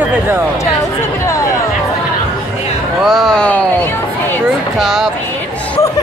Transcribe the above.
Thibodeau. Joe Thibodeau. Whoa, fruit cup.